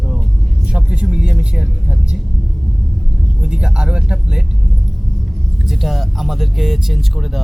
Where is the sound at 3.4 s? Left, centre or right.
Centre.